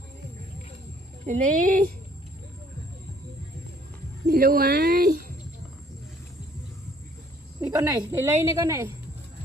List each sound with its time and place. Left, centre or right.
1.2 s speech: right
4.3 s speech: right
7.6 s a woman's voice: centre